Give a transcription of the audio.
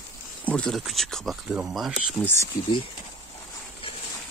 Burada da küçük kabaklarım var. Mis gibi.